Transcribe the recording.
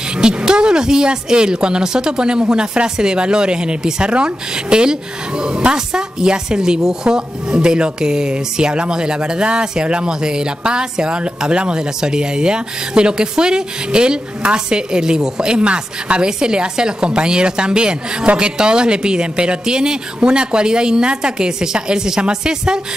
Y todos los días él, cuando nosotros ponemos una frase de valores en el pizarrón, él pasa y hace el dibujo de lo que, si hablamos de la verdad, si hablamos de la paz, si hablamos de la solidaridad, de lo que fuere, él hace el dibujo. Es más, a veces le hace a los compañeros también, porque todos le piden, pero tiene una cualidad innata que él se llama César.